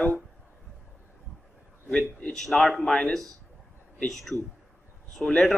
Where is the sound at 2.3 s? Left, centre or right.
Centre.